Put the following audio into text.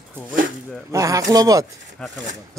Ha, Haqilobod. Haqilobod.